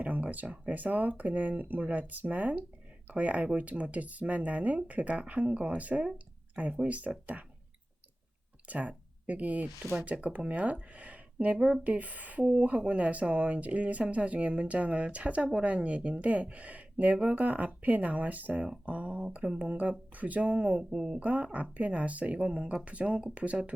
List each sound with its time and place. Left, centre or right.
0.0 s speech: right
8.6 s speech: right
11.5 s speech: centre
11.8 s speech: right
20.9 s speech: centre
21.2 s speech: right